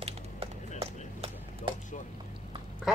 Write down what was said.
Ich glaube schon.